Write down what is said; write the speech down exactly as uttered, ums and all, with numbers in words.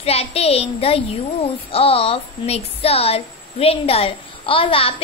Demonstrating the use of mixer grinder. और वहाँ पे।